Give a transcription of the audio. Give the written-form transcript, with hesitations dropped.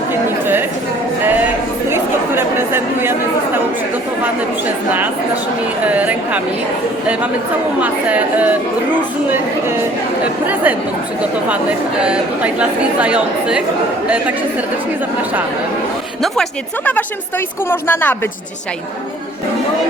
Sukienniczych. Stoisko, które prezentujemy, zostało przygotowane przez nas, naszymi rękami. Mamy całą masę różnych prezentów przygotowanych tutaj dla zwiedzających, także serdecznie zapraszamy. No właśnie, co na waszym stoisku można nabyć dzisiaj? No,